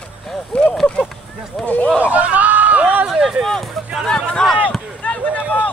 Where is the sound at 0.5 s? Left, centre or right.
Left.